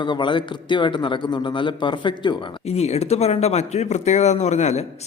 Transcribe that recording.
ഒക്കെ വളരെ കൃത്യമായിട്ട് നടക്കുന്നുണ്ട്, നല്ല പെർഫെക്റ്റുമാണ്. ഇനി എടുത്തു പറയേണ്ട മറ്റൊരു പ്രത്യേകത എന്ന് പറഞ്ഞാൽ